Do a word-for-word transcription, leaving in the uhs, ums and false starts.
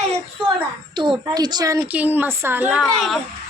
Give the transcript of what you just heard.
सोडा. तूप, kitchen king मसाला.